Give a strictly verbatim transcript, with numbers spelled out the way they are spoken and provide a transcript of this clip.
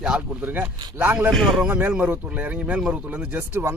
ஆள் கொடுத்துருங்க. லாங்ல இருந்து வர்றவங்க மேல்மருவத்தூர்ல இறங்கி, மேல்மருவத்தூர்ல இருந்து ஜஸ்ட்.